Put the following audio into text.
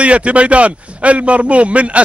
ميدان المرموم من.